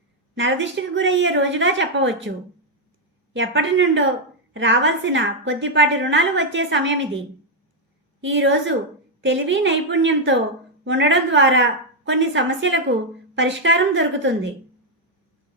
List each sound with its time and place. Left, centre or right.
0.3 s a woman's voice: right
3.3 s a woman's voice: right
8.2 s a woman's voice: right